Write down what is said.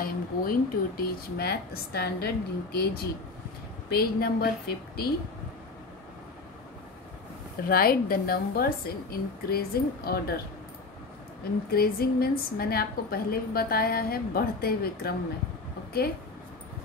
I am going to teach math standard UKG. Page number 50. Write the numbers in increasing order. Increasing means मैंने आपको पहले भी बताया है, बढ़ते हुए क्रम में। ओके।